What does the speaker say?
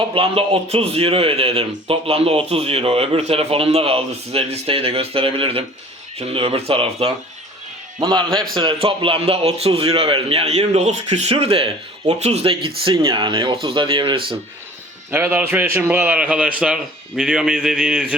Toplamda 30 euro ödedim. Toplamda 30 euro. Öbür telefonumda kaldı. Size listeyi de gösterebilirdim. Şimdi öbür tarafta. Bunların hepsine toplamda 30 euro verdim. Yani 29 küsür de 30 da gitsin yani. 30 da diyebilirsin. Evet, alışverişim bu kadar arkadaşlar. Videomu izlediğiniz için.